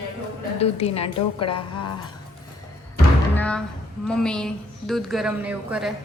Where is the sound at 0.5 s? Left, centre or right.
Centre.